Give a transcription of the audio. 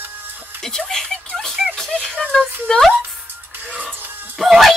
You hear Key hitting those notes? Boy!